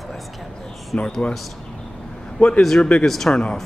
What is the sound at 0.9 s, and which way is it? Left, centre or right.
Speech, centre.